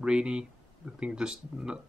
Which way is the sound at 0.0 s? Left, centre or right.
Centre.